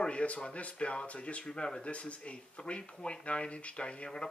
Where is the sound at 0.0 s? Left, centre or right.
Left.